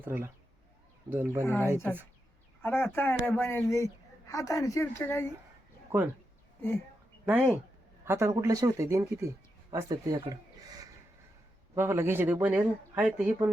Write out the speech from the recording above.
लेकराला दोन बनेल आहेतच. आता का चांगलं बनेल ते हाताने शिवतं काही. कोण? ते. नाही, हाताने कुठलं शिवते? देईन किती असतात त्याच्याकडं. बाबाला घ्यायचे ते बनेल आहे ते हे पण.